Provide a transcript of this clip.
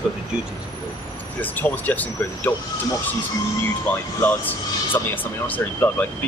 Got a duty to do. Because Thomas Jefferson quoted, democracy needs to be renewed by blood, something or something, not necessarily blood, but